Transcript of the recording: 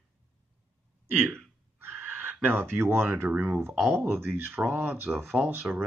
Years. Now, if you wanted to remove all of these frauds, false arrests,